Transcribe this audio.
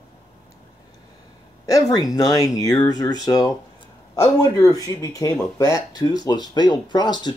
Every 9 years or so, I wonder if she became a fat, toothless, failed prostitute.